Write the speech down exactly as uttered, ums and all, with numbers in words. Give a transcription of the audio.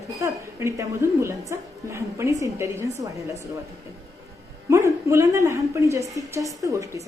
होतात आणि त्यामधून मुलांचा लहानपणीच इंटेलिजन्स वाढायला सुरुवात होते. म्हणून मुलांना लहानपणी जास्तीत जास्त गोष्टी.